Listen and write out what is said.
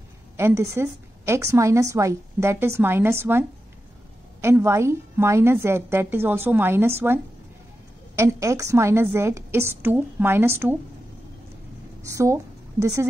And this is x minus y, that is minus 1, and y minus z, that is also minus 1, and x minus z is 2, minus 2. So this is